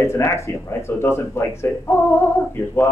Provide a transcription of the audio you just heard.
It's an axiom, right? So it doesn't like say, oh, here's why.